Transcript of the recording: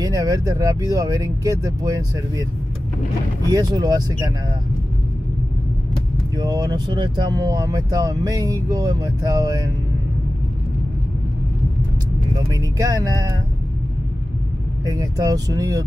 Viene a verte rápido a ver en qué te pueden servir. Y eso lo hace Canadá. Nosotros hemos estado en México, hemos estado en Dominicana, en Estados Unidos.